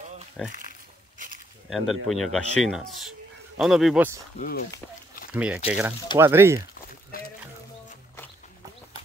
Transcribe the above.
Ahí anda el puño gallinas. Vámonos, vivos. Mire qué gran cuadrilla.